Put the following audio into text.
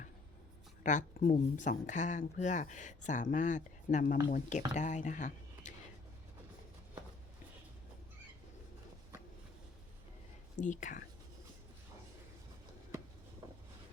รัดมุมสองข้างเพื่อสามารถนำมาม้วนเก็บได้นะคะ นี่ค่ะ